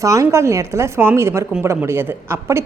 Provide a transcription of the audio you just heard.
சாயங்கால நேரத்தில் சுவாமி இது மாதிரி கும்பிட முடியாது. அப்படி.